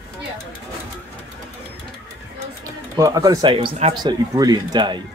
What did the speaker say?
Well, I've got to say, it was an absolutely brilliant day.